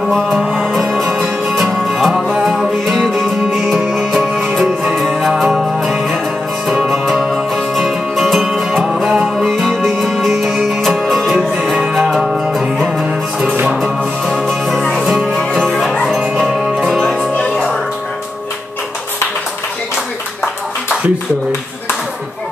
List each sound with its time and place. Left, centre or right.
0.1 s music: centre
9.5 s music: centre
13.7 s music: centre
14.7 s music: centre
15.0 s music: centre
17.4 s music: centre